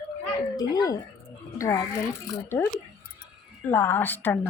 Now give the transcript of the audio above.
ఇది dragon fruit last అన్న.